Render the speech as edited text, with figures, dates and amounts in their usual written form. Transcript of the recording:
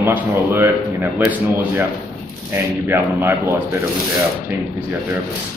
Much more alert, you're going to have less nausea, and you'll be able to mobilise better with our team of physiotherapists.